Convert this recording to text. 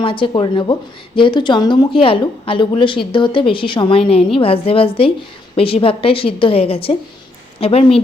আঁচে করে নেব। যেহেতু চন্দ্রমুখী আলুগুলো সিদ্ধ হতে বেশি সময় নেয়নি, ভাজতে ভাজতেই বেশিরভাগটাই সিদ্ধ হয়ে গেছে। এবার।